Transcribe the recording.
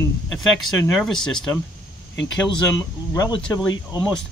Affects their nervous system and kills them relatively almost